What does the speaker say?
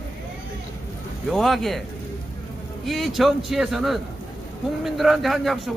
묘하게 이 정치에서는 국민들한테 한 약속.